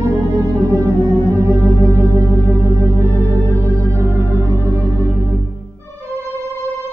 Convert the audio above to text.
(no speech)